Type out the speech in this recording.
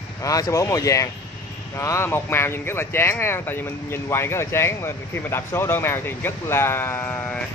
Số 4 màu vàng. Đó, một màu nhìn rất là chán ha, tại vì mình nhìn hoài rất là chán, mà khi mà đạp số đổi màu thì rất là.